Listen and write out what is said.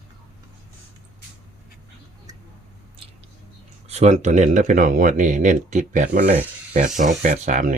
ส่วนตัวเน้นนะพี่น้องงวดนี้เน้นติด8มาเลย82 83นี่